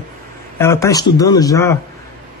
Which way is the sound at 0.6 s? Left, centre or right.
Centre.